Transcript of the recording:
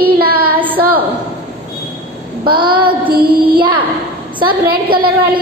गिलास, बगिया। सब रेड कलर वाली।